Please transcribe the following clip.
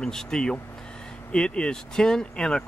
Steel. It is 10